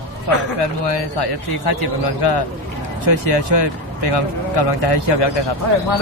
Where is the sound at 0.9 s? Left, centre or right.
Left.